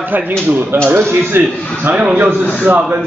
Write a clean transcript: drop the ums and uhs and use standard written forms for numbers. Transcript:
看清楚，尤其是常用的就是4号跟。